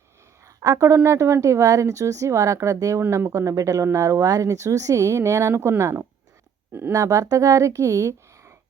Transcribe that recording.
అక్కడ ఉన్నటువంటి వారిని చూసి, వారు అక్కడ దేవుణ్ణి నమ్ముకున్న బిడ్డలు ఉన్నారు. వారిని చూసి నేను అనుకున్నాను, నా భర్త గారికి.